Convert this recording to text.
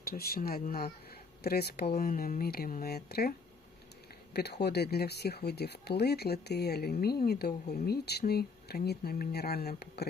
Товщина дна 3,5 мм. Підходить для всіх видів плит, литий алюміній, довговічний, гранітно-мінеральне покриття.